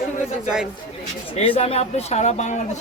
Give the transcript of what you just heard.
সুন্দর ডিজাইন। এই দামে আপনি সারা বাংলাদেশ।